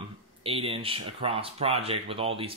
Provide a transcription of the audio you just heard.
8-inch across project with all these